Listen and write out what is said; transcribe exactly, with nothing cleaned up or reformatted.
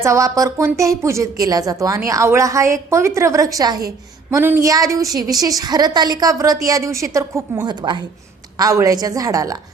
वापर कोणत्याही पूजेत केला जातो आणि आवळा हा एक पवित्र वृक्ष आहे, म्हणून या दिवशी विशेष हरतालिका व्रत या दिवशी तर खूप महत्त्व आहे आवळ्याच्या झाडाला.